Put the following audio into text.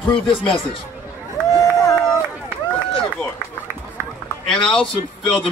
Approve this message. And I also feel the